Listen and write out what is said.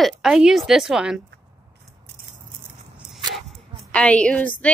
I use this one. I use this.